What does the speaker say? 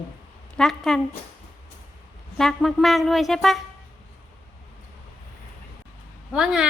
รักกัน รักมาก ๆ ด้วยใช่ปะ ว่าไง